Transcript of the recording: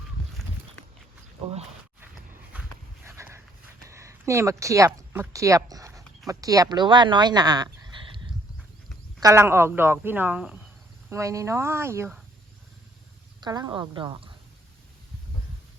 โอ้ย นี่มะเขียบมะเขียบ มะเขียบหรือว่าน้อยหนากำลังออกดอกพี่น้อง หน่วยน้อยๆอยู่ กำลังออกดอก